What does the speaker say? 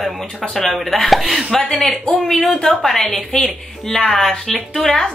Mucho caso, la verdad. Va a tener un minuto para elegir las lecturas.